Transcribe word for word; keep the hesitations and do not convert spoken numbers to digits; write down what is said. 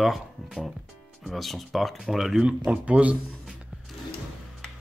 On prend la version Spark, on l'allume, on le pose.